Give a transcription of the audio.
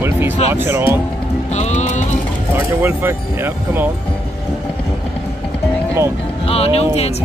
Wolfie's watching on. Oh. Aren't you, Wolfie? Yep, come on. Come on. Oh, no dead.